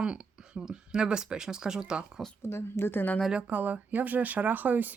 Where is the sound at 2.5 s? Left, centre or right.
Left.